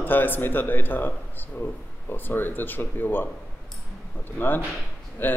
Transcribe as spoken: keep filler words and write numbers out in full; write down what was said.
Is metadata, so, oh sorry, that should be a one, not a nine.